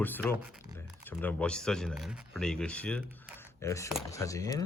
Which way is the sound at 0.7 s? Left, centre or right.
Centre.